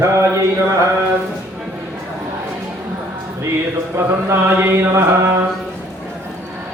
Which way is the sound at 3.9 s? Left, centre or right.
Right.